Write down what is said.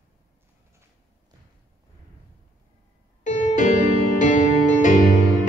(no speech)